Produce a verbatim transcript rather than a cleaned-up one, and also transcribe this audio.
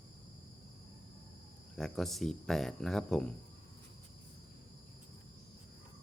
และก็ สี่แปด นะครับผม